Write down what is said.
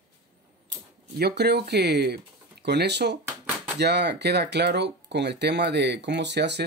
Yo creo que con eso ya queda claro con el tema de cómo se hace.